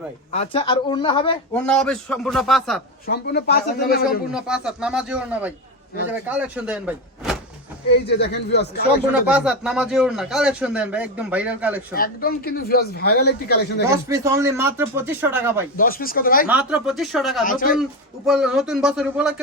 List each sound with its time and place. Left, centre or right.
0.3 s speech: centre
1.6 s a man's voice: centre
3.1 s speech: left
4.3 s a man's voice: centre
7.9 s speech: left
9.2 s a man's voice: centre
11.9 s speech: left
14.1 s speech: centre
15.8 s speech: left
16.5 s a man's voice: centre
17.4 s speech: left
18.3 s a man's voice: centre